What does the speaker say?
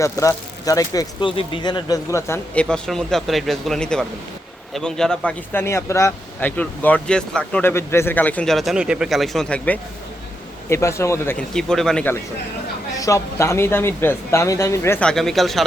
আপনারা যারা একটু এক্সক্লুসিভ ডিজাইনের ড্রেসগুলো চান, এই পাঁচটার মধ্যে আপনারা এই ড্রেসগুলো নিতে পারবেন। এবং যারা পাকিস্তানি আপনারা একটু গর্জিয়াস লাকনো টাইপের ড্রেসের কালেকশন যারা চান, ওই টাইপের কালেকশনও থাকবে। এই পাঁচটার মধ্যে দেখেন কি পরিমাণে কালেকশন, সব দামি দামি ড্রেস, দামি দামি ড্রেস। আগামীকাল সারা।